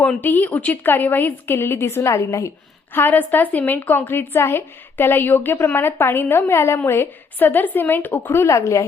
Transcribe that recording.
कोणतीही उचित कार्यवाही केलेली दिसून आली नाही. हा रस्ता सिमेंट कॉन्क्रीटचा आहे. त्याला योग्य प्रमाणात पाणी न मिळाल्यामुळे सदर सिमेंट उखडू लागले आहे.